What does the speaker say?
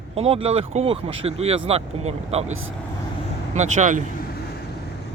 Воно для легкових машин, тут є знак, по-моєму, там десь в началі.